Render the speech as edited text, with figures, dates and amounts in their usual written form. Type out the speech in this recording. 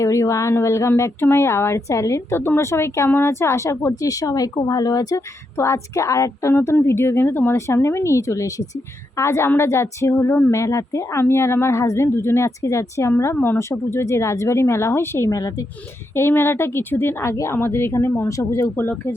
Everyone, welcome back to my our channel. তো তোমরা সবাই কেমন আছো? আশা করছি সবাই খুব ভালো আছো। তো আজকে আর একটা নতুন ভিডিও কিন্তু তোমাদের সামনে আমি নিয়ে চলে এসেছি। আজ আমরা যাচ্ছি হলো মেলাতে। আমি আর আমার হাজব্যান্ড দুজনে আজকে যাচ্ছি আমরা মনসা পুজো যে রাজবাড়ি মেলা হয় সেই মেলাতে। এই মেলাটা কিছুদিন আগে আমাদের এখানে মনসা পূজা উপলক্ষে।